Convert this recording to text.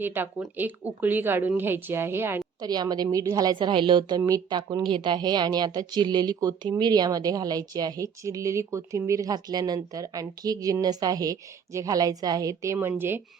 हे टाकून एक उकळी काढून घ्यायची आहे. आणि तर यामध्ये मीठ घालायचं राहिलं होतं, मीठ टाकून घेत आहे. आणि आता चिरलेली कोथिंबीर यामध्ये घालायची आहे. चिरलेली कोथिंबीर घातल्यानंतर आणखी एक जिन्नस आहे जे घालायचं आहे, ते म्हणजे.